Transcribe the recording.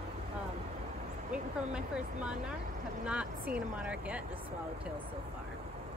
Waiting for my first monarch. Have not seen a monarch yet, just swallowtail so far.